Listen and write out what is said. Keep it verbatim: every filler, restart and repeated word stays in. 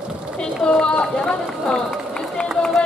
先頭は山口さん、順天堂大。